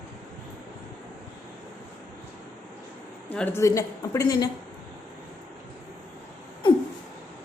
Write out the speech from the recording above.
അടുത്ത് തിന്നെ, അപ്പടി തിന്നെ.